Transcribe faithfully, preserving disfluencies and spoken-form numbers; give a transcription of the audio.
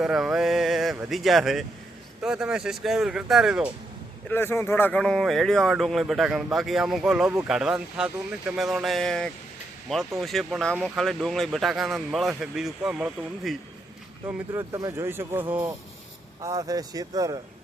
હવે વધી ગયા છે, તો તમે સબસ્ક્રાઈબર કરતા રહેજો. એટલે શું થોડા ઘણું હેડ્યો આ ડુંગળી બટાકાનું. બાકી આમાં કોઈ લોબુ કાઢવાનું થતું નથી. તમે તો મળતું હશે, પણ આમાં ખાલી ડુંગળી બટાકાના જ મળે છે, બીજું કોઈ મળતું નથી. તો મિત્રો, તમે જોઈ શકો છો, આ છે ખેતર.